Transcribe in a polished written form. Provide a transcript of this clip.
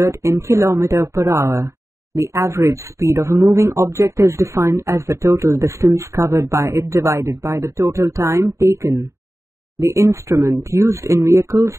In kilometer per hour. The average speed of a moving object is defined as the total distance covered by it divided by the total time taken. The instrument used in vehicles